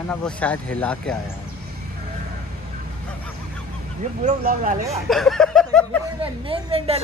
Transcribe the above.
ना, वो शायद हिला के आया है। ये पूरा व्लॉग डालेगा। मेन।